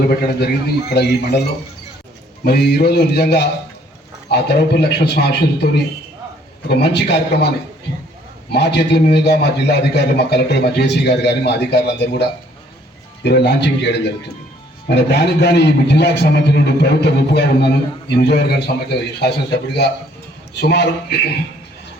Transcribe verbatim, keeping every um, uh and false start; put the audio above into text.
పెట్టడం జరిగింది ఇక్కడ ఈ మండలంలో. మరి ఈరోజు నిజంగా ఆ ధర్మపురి లక్ష్మణ స్వామి ఆశీస్సులతోని ఒక మంచి కార్యక్రమాన్ని మా చేతుల మీదుగా మా జిల్లా అధికారులు, మా కలెక్టర్, మా జేసీ గారు కానీ, మా అధికారులందరూ కూడా ఈరోజు లాంచింగ్ చేయడం జరుగుతుంది. మరి దానికి కానీ ఈ జిల్లాకు సంబంధించిన ప్రభుత్వ విప్గా ఉన్నాను. ఈ నియోజకవర్గానికి సంబంధించిన శాసనసభ్యుడిగా సుమారు.